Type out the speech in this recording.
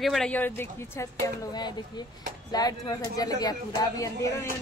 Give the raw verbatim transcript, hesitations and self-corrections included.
आगे बढ़ाइए। और देखिए छत पे हम लोग हैं, देखिए लाइट थोड़ा सा जल गया पूरा, अभी अंधेरा नहीं।